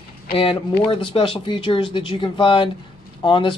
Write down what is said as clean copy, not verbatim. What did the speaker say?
And more of the special features that you can find on this.